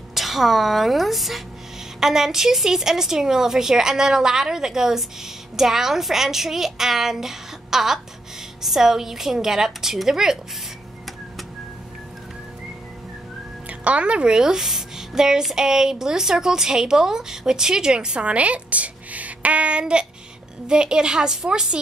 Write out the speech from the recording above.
Tongs, and then two seats and a steering wheel over here, and then a ladder that goes down for entry and up so you can get up to the roof. On the roof, there's a blue circle table with two drinks on it, and it has four seats.